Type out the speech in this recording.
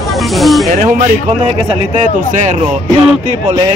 Eres un maricón desde que saliste de tu cerro y a los tipos les